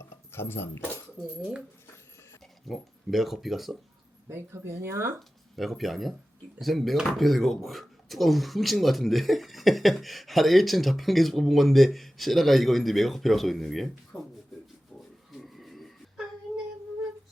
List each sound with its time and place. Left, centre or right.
0.0 s keys jangling: left
2.6 s speech: centre
4.3 s speech: right
5.5 s speech: centre
14.1 s speech: left
15.3 s a sound: centre